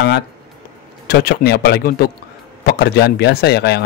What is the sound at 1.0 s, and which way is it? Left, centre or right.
A man's voice, left.